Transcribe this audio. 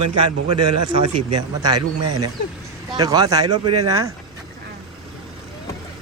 มือนกันผมก็เดินแล้วซอย10เนี่ยมาถ่ายลูกแม่เนี่ย จะขอถ่ายรถไปด้วยนะ